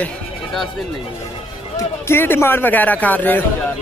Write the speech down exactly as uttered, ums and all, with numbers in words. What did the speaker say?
दस दिन नहीं। की डिमांड वगैरह कर रहे हो?